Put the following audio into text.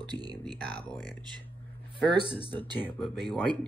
Team, the Avalanche, versus the Tampa Bay Lightning.